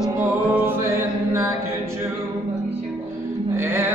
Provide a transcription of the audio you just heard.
More than I can chew.